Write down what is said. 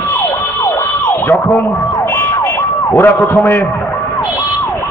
যখন ওরা প্রথমে।